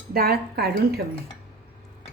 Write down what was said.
डाळ काढून ठेवणे.